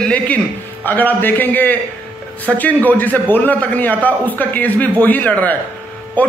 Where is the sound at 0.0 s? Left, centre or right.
Left.